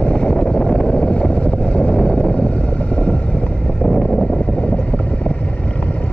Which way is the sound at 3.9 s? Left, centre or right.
Centre.